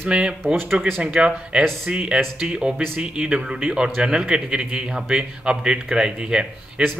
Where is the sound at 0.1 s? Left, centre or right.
Centre.